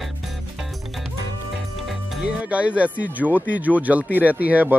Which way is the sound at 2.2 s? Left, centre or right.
Centre.